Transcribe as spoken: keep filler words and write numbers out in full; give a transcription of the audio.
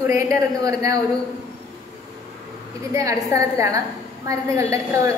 സുരേന്ദർ എന്ന് പറഞ്ഞ ഒരു ഇതിന്റെ അടിസ്ഥാനത്തിലാണ് മരുന്നുകളുടെ.